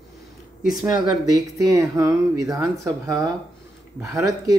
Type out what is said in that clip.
इसमें अगर देखते हैं हम, विधानसभा भारत के